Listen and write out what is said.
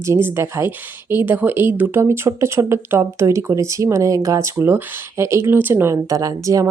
জিনিস দেখাই। এই দেখো, এই দুটো আমি ছোট্ট ছোট্ট টব তৈরি করেছি, মানে গাছগুলো। এইগুলো হচ্ছে নয়নতারা, যে আমার।